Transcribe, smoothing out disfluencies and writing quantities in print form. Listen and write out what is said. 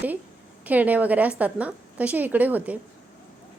खेळणे वगैरे असतात ना, तसे इकडे होते.